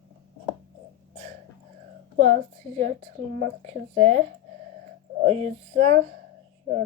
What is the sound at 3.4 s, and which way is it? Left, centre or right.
Speech, right.